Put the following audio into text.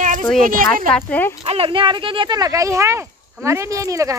तो ये घास काट रहे हैं। लगने वाले के लिए तो लगा ही है, हमारे लिए नहीं लगा।